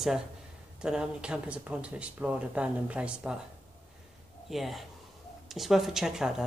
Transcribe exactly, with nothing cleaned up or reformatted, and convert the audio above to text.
Uh, don't know how many campers have gone to explore the abandoned place, but yeah, it's worth a check out though.